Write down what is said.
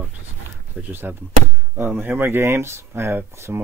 Boxes. So I just have them. Here are my games. I have some.